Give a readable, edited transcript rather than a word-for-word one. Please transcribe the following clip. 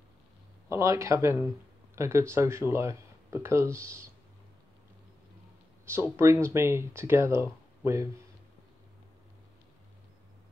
I like having a good social life because it sort of brings me together with.